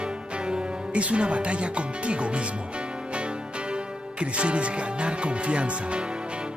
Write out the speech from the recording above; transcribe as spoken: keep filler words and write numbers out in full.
Es una batalla contigo mismo. Crecer es ganar confianza.